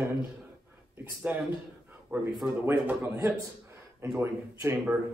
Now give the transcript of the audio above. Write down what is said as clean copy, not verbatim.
Extend, we're gonna be further away and work on the hips and going chamber,